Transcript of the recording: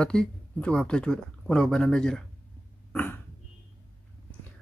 Irratti ni cuqaaftu jechuudha. Kunoo banamee jira.